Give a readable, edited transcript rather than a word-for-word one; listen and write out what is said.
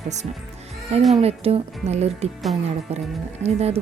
പ്രശ്നം. അതിന് നമ്മൾ ഏറ്റവും നല്ലൊരു ടിപ്പാണ് ഞാൻ ഇവിടെ പറയുന്നത്. അതിനിതാ.